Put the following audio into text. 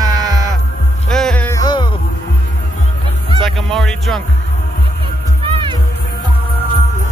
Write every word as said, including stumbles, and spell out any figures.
Hey, oh! It's like I'm already drunk.